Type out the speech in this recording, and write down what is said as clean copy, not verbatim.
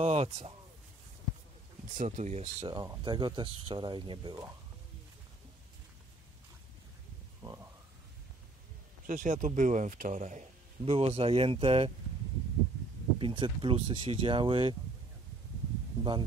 O co? Co tu jeszcze? O, tego też wczoraj nie było. O. Przecież ja tu byłem wczoraj. Było zajęte. 500 plusy siedziały.